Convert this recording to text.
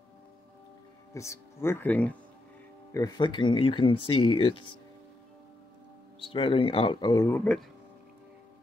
This flicking, you can see it's spreading out a little bit.